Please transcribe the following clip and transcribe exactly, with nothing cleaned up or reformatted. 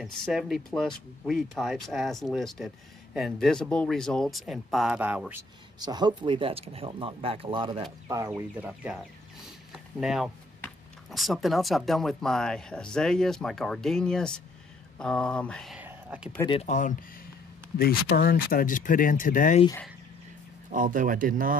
seventy plus weed types as listed, and visible results in five hours. So hopefully that's gonna help knock back a lot of that fireweed that I've got. Now, something else I've done with my azaleas, my gardenias, um, I could put it on these ferns that I just put in today, although I did not.